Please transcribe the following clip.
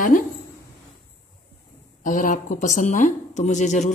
अगर आपको पसंद आए तो मुझे ज़रूर।